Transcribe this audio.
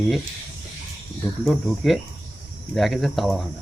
নিয়ে ঢুকলো, ঢুকে দেখে যে তালা ভাঙা।